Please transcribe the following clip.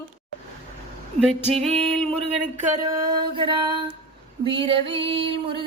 வெற்றிவேல் முருகனுக்கு அரோகரா, வீரவேல் முருகன்.